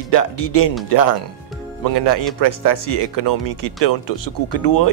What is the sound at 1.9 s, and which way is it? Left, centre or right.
Speech, left.